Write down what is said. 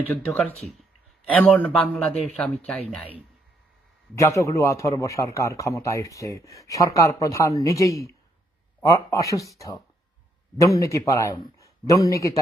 যুদ্ধ করেছি, এমন বাংলাদেশ আমি চাই নাই। যতগুলো অথর্ব সরকার ক্ষমতায় এসছে, সরকার প্রধান নিজেই অসুস্থ, দুর্নীতিপরায়ণ, দুর্নীতি।